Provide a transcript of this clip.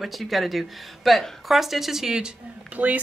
What you've got to do. But cross stitch is huge. Please.